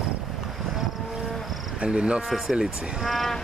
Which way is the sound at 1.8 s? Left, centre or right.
Right.